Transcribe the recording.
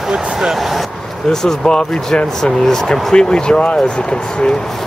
Footsteps. This is Bobby Jensen. He's completely dry, as you can see.